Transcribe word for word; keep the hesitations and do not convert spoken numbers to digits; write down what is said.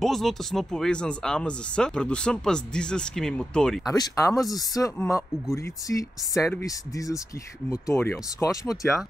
Bo zelo tesno povezan z A M Z S, predvsem pa z dizelskimi motorji. A veš, A M Z S ima v Gorici servis dizelskih motorjev. Skočimo tja.